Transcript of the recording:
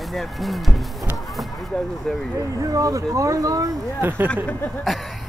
And then boom. He does this every year. Hey, you hear all the car alarms? Yeah.